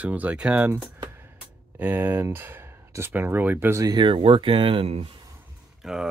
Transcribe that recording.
Soon as I can. And just been really busy here working and